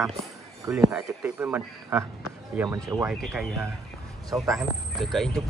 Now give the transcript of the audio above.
Cứ liên hệ trực tiếp với mình ha. Bây giờ mình sẽ quay cái cây 68 kỹ kỹ một chút.